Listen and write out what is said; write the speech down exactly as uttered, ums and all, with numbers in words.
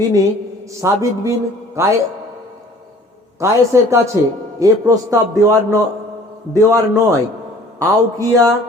তিনি সাবিত বিন কায়ে কায়েসের কাছে এ প্রস্তাব দেওয়ার দেওয়ার নয় আউকিয়া।